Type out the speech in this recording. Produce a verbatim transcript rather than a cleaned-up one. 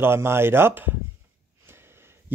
I made up.